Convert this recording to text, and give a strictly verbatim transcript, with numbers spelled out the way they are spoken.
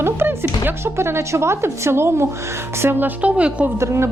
Ну, в принципі, якщо переночувати, в цілому все влаштовує, ковдри не.